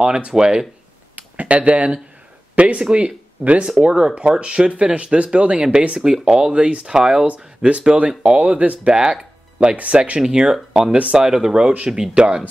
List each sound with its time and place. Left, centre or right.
0.0 s speech: centre
1.1 s speech: right
10.2 s speech: centre
11.2 s speech: centre